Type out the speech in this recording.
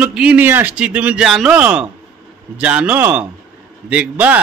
কি নিয়ে আসছি তুমি জানো? জানো? দেখবা?